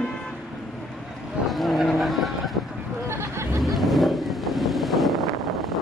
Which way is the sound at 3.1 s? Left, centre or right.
Right.